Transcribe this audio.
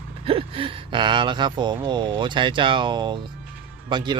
เอาละครับผมโอ้ใช้เจ้า บังกี